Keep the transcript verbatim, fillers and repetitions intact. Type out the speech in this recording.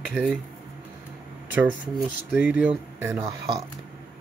K, Turfwheel Stadium, and a Hop.